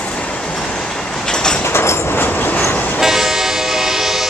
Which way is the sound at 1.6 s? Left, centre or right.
Left.